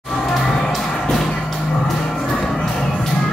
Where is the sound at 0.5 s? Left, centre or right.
Centre.